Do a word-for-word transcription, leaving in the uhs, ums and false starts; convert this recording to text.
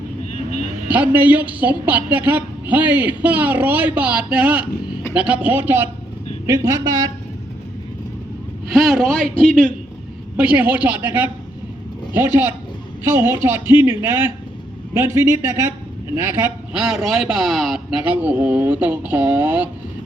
ท่านนายกสมบัตินะครับให้ ห้าร้อย บาทนะฮะนะครับ holeshot หนึ่งพัน บาท ห้าร้อย ที่ หนึ่ง ไม่ใช่ holeshot นะครับ holeshot เข้า holeshot ที่ หนึ่ง นะ เนิน finish นะครับนะครับ ห้าร้อย บาทนะครับ โอ้โห ต้องขอ